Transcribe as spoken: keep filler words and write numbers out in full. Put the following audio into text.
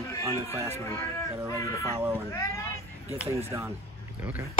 Underclassmen that are ready to follow and get things done. Okay.